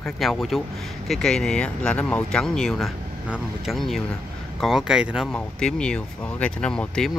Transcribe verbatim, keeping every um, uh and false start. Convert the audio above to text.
Khác nhau cô chú. Cái cây này á, là nó màu trắng nhiều nè, nó màu trắng nhiều nè. Còn có cây thì nó màu tím nhiều, còn có cây thì nó màu tím.